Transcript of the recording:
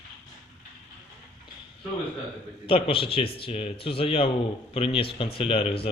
Що ви скажете по цій? Так, ваша честь, цю заяву приніс в канцелярію.